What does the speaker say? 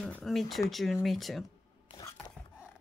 Me too, June, me too.